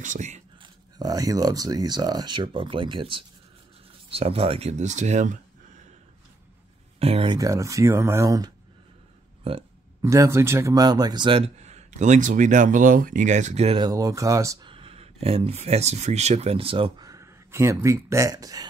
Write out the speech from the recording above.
Actually, he loves these Sherpa blankets, so I'll probably give this to him. I already got a few on my own, but definitely check them out. Like I said, the links will be down below. You guys can get it at a low cost and fast and free shipping, so can't beat that.